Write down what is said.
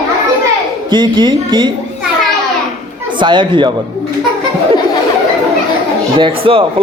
কি কি কি ছায়া কি আবার দেখছো?